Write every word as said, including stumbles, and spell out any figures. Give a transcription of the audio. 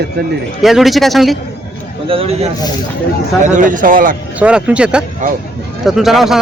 या जोडीची काय सांगली? कोणत्या जोडीचे? जोडीचे सव्वा लाख. सव्वा लाख. तुमचे आहेत का? हो. तर तुमचं नाव सांगा.